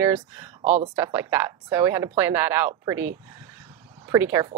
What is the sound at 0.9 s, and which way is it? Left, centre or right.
Speech, centre.